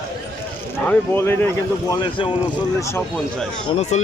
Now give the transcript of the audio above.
আমি বলিনি, কিন্তু বলেছে 3950। 39।